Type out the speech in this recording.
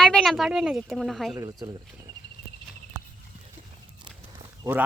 পারবে না, পারবে না যেতে মনে হয়। চলে গেল, চলে গেল, চলে গেল। ও।